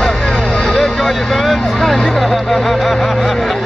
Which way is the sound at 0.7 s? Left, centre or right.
Centre.